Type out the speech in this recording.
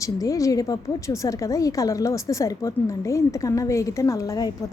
జీడిపప్పు చూసారు కదా, ఈ కలర్లో వస్తే సరిపోతుందండి. ఇంతకన్నా వేగితే నల్లగా అయిపోతుంది.